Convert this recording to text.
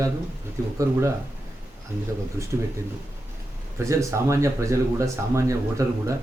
కాదు, ప్రతి ఒక్కరు కూడా అందులో ఒక దృష్టి పెట్టిండ్రు. ప్రజలు, సామాన్య ప్రజలు కూడా, సామాన్య ఓటరు కూడా.